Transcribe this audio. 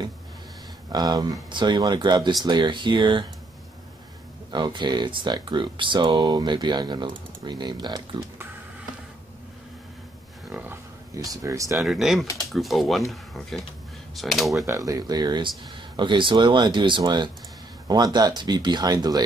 So you want to grab this layer here. Okay, it's that group. So maybe I'm going to rename that group. Use the very standard name, group 01. Okay, so I know where that layer is. Okay, so what I want to do is I want that to be behind the layer.